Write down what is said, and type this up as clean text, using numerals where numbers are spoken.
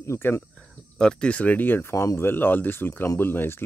Earth is ready and formed well. All this will crumble nicely.